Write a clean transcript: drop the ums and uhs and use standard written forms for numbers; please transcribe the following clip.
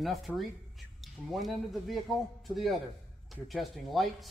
Enough to reach from one end of the vehicle to the other. If you're testing lights,